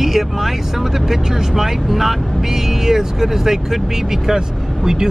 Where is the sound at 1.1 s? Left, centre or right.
Centre.